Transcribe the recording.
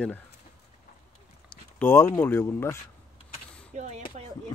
Yine. Doğal mı oluyor bunlar? Yok, yapay.